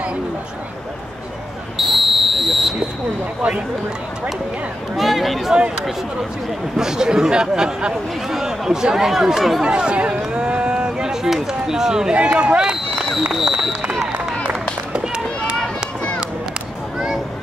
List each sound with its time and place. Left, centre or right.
1.8 s a sound: centre
4.9 s speech: centre
6.8 s speech: centre
9.7 s speech: right
11.1 s speech: centre
12.2 s speech: right
13.3 s run: centre
14.9 s run: right